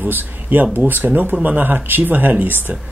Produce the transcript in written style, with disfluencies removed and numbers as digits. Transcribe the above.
E a busca não por uma narrativa realista,